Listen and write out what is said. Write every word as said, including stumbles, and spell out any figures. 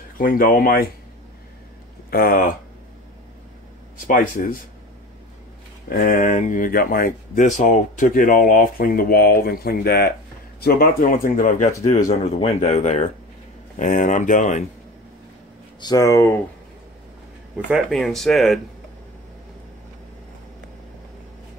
Cleaned all my uh, spices, and you got my this all, took it all off, cleaned the wall, then cleaned that. So about the only thing that I've got to do is under the window there, and I'm done. So with that being said,